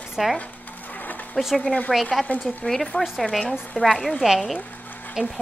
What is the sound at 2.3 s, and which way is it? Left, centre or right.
Speech, left.